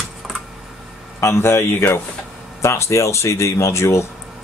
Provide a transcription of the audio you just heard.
And there you go. That's the LCD module.